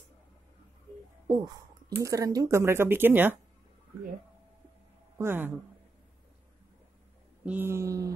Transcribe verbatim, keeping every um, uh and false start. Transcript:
Uh, ini keren juga mereka bikin ya. Iya. Wah. Ini.